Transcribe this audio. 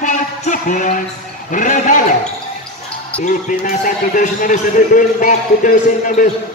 For 2 points, Regalo. Ipinasa to jersey number 17, back to jersey number.